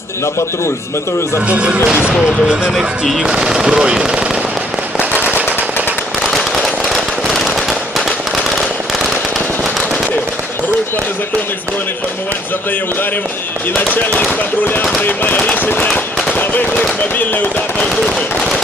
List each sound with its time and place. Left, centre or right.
1.5 s speech: right
3.2 s speech: centre
6.2 s firecracker: centre
13.7 s speech: left